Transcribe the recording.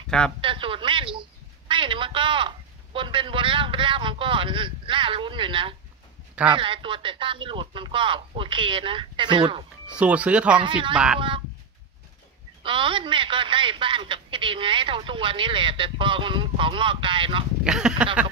ครับ แต่สูตรแม่นี่ให้นี่มันก็บนเป็นบนล่างเป็นล่างมันก็น่าลุ้นอยู่นะ ครับ ให้หลายตัวแต่ถ้าไม่หลุดมันก็โอเคนะใช่ไหม สูตร ลูก สูตรซื้อทอง 10 บาท เออแม่ก็ได้บ้านกับที่ดินไงเท่าทุกวันนี้แหละ แต่พอมันของนอกกายเนาะเราก็